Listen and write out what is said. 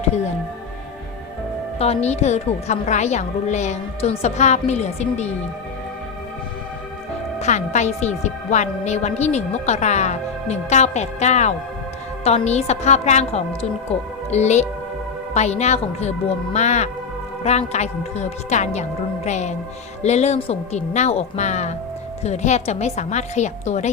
เทือน ตอนนี้เธอถูกทำร้ายอย่างรุนแรงจนสภาพไม่เหลือสิ้นดี ผ่านไป 40 วันในวันที่ 1 มกราคม 1989 ตอนนี้สภาพร่างของจุนโกะเละ ใบหน้าของเธอบวมมาก ร่างกายของเธอพิการอย่างรุนแรง และเริ่มส่งกลิ่นเน่าออกมา เธอแทบจะไม่สามารถขยับตัวได้